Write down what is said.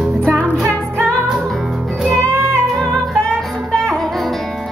The time has come, yeah, back to back.